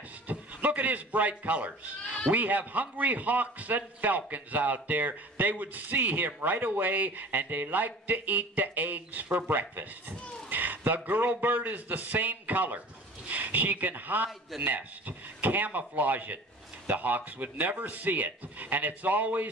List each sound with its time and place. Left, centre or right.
0.3 s a man's voice: right